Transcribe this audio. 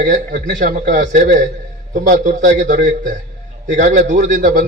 ಅಗ್ನಿಶಾಮಕ ಸೇವೆ ತುಂಬ ತುರ್ತಾಗಿ ದೊರೆಯುತ್ತೆ. ಈಗಾಗಲೇ ದೂರದಿಂದ ಬಂದ.